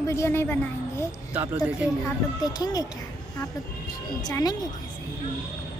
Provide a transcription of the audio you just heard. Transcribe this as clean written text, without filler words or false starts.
Video नहीं बनाएंगे तो आप लोग देखेंगे। आप लोग देखेंगे क्या? आप लोग जानेंगे कैसे?